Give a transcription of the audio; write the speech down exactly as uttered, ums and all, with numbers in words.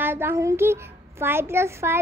बताता हूँ कि five plus five.